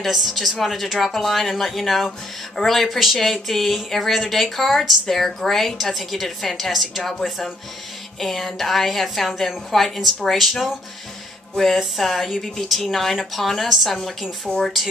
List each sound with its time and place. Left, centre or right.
0.0 s speech: centre
14.5 s speech: left